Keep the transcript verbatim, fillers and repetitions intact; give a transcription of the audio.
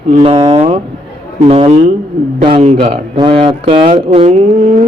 ল Naldanga, ডয়াকার উং।